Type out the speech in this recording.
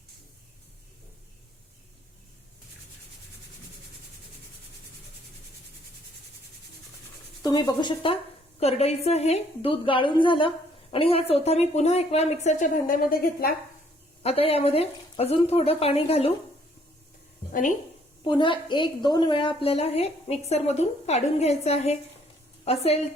तुम्ही बघू शकता, करडईचं हे दूध गाळून झालं आणि हा चोथा मी पुन्हा एक वेळा मिक्सरच्या भांड्यामध्ये घेतला. आता यामध्ये अजून थोडं पाणी घालू आणि पुन्हा 1-2 वेळा आपल्याला हे मिक्सरमधून काढून घ्यायचं आहे. असेल.